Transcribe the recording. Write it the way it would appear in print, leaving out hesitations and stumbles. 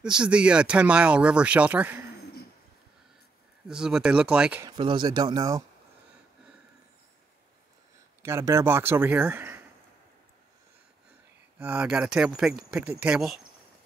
This is the Tenmile River Shelter. This is what they look like, for those that don't know. Got a bear box over here. Got a table, picnic table.